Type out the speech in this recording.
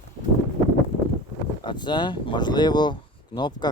А це, можливо, кнопка.